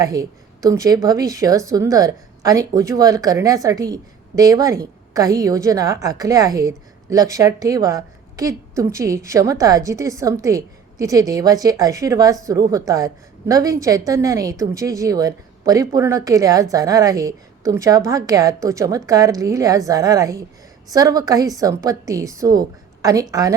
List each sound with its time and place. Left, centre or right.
0.0 s a woman's voice: centre